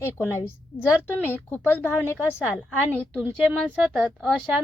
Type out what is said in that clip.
19. जर तुम्ही खूपच भावनिक असाल आणि तुमचे मन सतत अशांत.